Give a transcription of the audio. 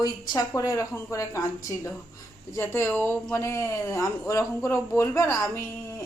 ইচ্ছা করে এরকম করে কাঁদছিল, যাতে ও মানে আমি ওরকম করে বলবে আর আমি।